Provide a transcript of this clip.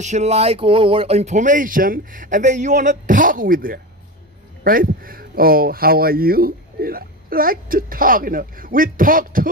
She like or information, and then you want to talk with her, right? Oh, how are you? Like to talk. We talk too.